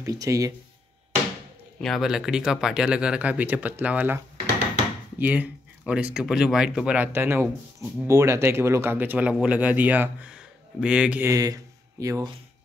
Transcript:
पीछे ये यहाँ पर लकड़ी का पाटिया लगा रखा है पीछे पतला वाला ये, और इसके ऊपर जो वाइट पेपर आता है ना, वो बोर्ड आता है केवल वो कागज़ वाला, वो लगा दिया। बैग है ये वो।